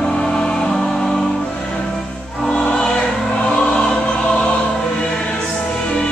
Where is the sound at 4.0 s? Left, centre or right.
Left.